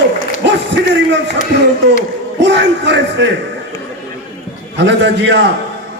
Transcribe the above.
মসজিদের ইমাম সাহেব পর্যন্ত পলায়ন করেছে। খালেদা জিয়া।